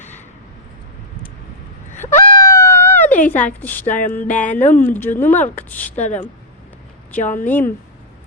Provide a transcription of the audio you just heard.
Aa, neyse arkadaşlarım, benim canım arkadaşlarım. Canım.